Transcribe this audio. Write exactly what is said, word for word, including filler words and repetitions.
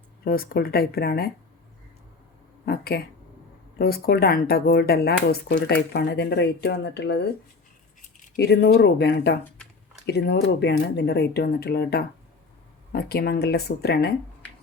Rose gold ടൈപ്പിലാണ്. Okay, rose gold ആണ് കേട്ടോ, gold അല്ല, റോസ് ഗോൾഡ് ടൈപ്പാണ്. ഇതിന്റെ റേറ്റ് വന്നിട്ടുള്ളത് ഇരുന്നൂറ് രൂപയാണ് കേട്ടോ. ഇരുന്നൂറ് രൂപയാണ് ഇതിന്റെ റേറ്റ് വന്നിട്ടുള്ളത് കേട്ടോ. ഓക്കെ, മംഗല്യസൂത്രയാണ്.